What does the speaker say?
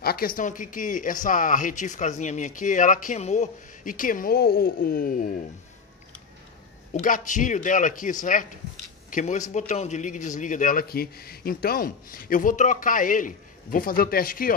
A questão aqui que essa retíficazinha minha aqui, ela queimou e queimou o gatilho dela aqui, certo? Queimou esse botão de liga e desliga dela aqui. Então, eu vou trocar ele. Vou fazer o teste aqui, ó.